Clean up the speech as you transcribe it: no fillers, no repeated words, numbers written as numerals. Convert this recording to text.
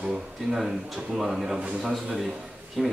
뛰는 저뿐만 아니라 모든 선수들이 힘이.